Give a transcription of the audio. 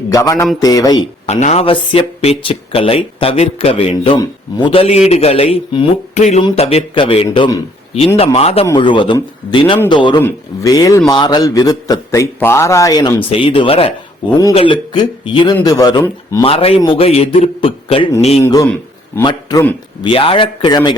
கவனம் தேவை. அனாவசிய பேச்சுக்களை தவிர்க்க வேண்டும். முதலீடுகளை முற்றிலும் தவிர்க்க வேண்டும். இந்த மாதம் முழுவதும் தினம்தோறும் வேல்மாறல் விருத்தத்தை பாராயணம் செய்து வர உங்களுக்கு இருந்து வரும் மறைமுக எதிர்ப்புகள் நீங்கும். மற்றும் வியாழக்கிழமை.